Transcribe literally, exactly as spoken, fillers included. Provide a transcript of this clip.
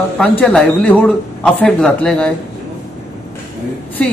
तांचे livelihood affect जातलें काय? सी.